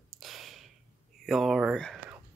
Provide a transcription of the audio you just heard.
Your.